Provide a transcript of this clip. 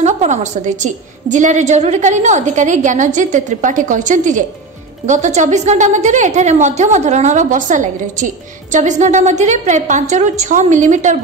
ପରାମର୍ଶ ଦେଇଛି। ଜିଲ୍ଲାରେ ଜରୁରୀକାଳୀନ ଅଧିକାରୀ ଜ୍ଞାନଜିତ ତ୍ରିପାଠୀ କହିଛନ୍ତି ଯେ ଗତ 24 ଘଣ୍ଟା ମଧ୍ୟରେ ଏଠାରେ ମଧ୍ୟମ ଧରଣର ବର୍ଷା ଲାଗି ରହିଛି। 24 ଘଣ୍ଟା ମଧ୍ୟରେ ପ୍ରାୟ 5ରୁ 6 ମିଲିମିଟର।